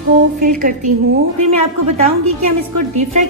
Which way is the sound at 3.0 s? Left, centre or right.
Right.